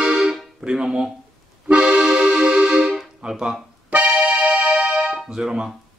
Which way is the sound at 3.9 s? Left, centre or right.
Right.